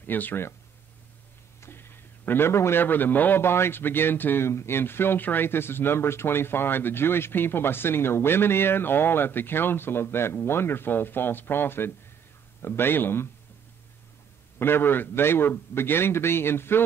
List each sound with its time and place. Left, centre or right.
0.0 s speech: left
1.6 s a sound: left
2.8 s a man's voice: left
14.6 s a man's voice: left